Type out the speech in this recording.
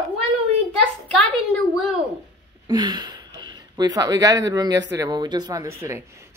When we just got in the room. We got in the room yesterday, but we just found this today.